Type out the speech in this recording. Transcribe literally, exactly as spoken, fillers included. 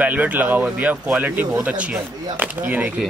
Velvet लगा हुआ है भैया, क्वालिटी बहुत अच्छी है। ये देखिए।